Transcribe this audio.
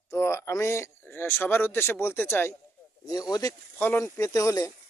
তো আমি সবার উদ্দেশ্যে বলতে চাই যে অধিক ফলন পেতে হলে।